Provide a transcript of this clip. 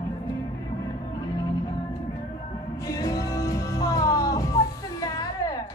Oh, what's the matter?